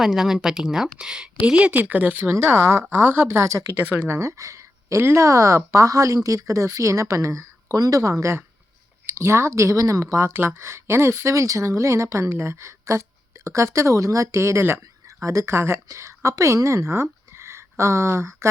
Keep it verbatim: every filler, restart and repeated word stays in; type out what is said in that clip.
பண்ணுறாங்கன்னு பார்த்தீங்கன்னா, எலியா தீர்க்கதரிசி வந்து ஆ ஆகாப் ராஜா கிட்ட சொல்கிறாங்க, எல்லா பாகாலின் தீர்க்கதரிசி என்ன பண்ணு, கொண்டு வாங்க, யார் தேவன் நம்ம பார்க்கலாம். ஏன்னா இஸ்ரவேல் ஜனங்களும் என்ன பண்ணல, கர் கர்த்தரை ஒழுங்காக தேடலை. அதுக்காக அப்போ என்னென்னா.